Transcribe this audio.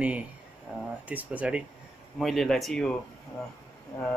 अनि त्यस पछाडि मैले यसलाई चाहिँ यो।